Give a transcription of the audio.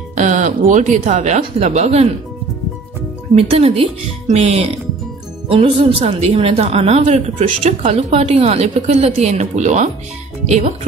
වෝල්ටීයතාවයක් ලබා ගන්න. මෙතනදී මේ උණුසුම් සන්ධි එහෙම නැත්නම් අනාවරක පෘෂ්ඨ කළු පාටින් ආලේප කරලා තියෙන්න පුළුවන්. ඒවා.